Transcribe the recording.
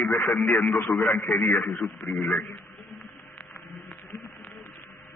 Defendiendo sus granjerías y sus privilegios.